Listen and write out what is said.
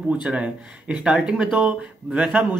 पूछ रहे हैं। स्टार्टिंग में तो वैसा।